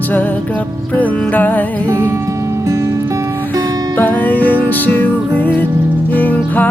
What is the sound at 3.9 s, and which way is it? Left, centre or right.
Music, left.